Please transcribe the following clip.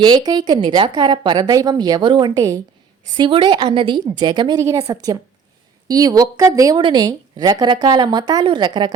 ఏకైక నిరాకార పరదైవం ఎవరు అంటే శివుడే అన్నది జగమెరిగిన సత్యం. ఈ ఒక్క దేవుడినే రకరకాల మతాలు రకరకాల.